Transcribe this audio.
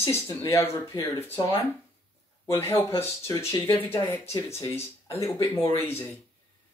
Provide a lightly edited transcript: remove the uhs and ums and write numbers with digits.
Consistently over a period of time will help us to achieve everyday activities a little bit more easy.